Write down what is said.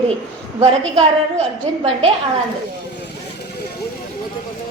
ವರದಿಗಾರರು ಅರ್ಜುನ್ ಬಂಡೆ, ಆಳಂದ್.